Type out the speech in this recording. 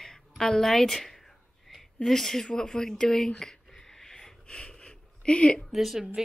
I lied. This is what we're doing. There's a big